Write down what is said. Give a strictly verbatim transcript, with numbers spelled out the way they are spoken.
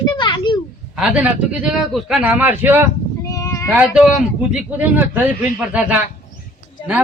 વાગ્યું. હા, તે નતું કીધું કે કુસકા ના મારશો. અને તારે તો આમ કૂદી કૂદી ને ધરી ફીન પડતા હતા. ના.